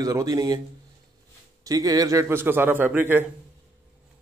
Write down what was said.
ज़रूरत ही नहीं है, ठीक है। एयर जेट पे इसका सारा फैब्रिक है।